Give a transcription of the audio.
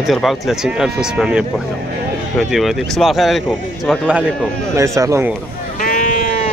34700 بوحده. هادي وهذيك. صباح الخير عليكم، تبارك الله عليكم، الله يسهل الأمور.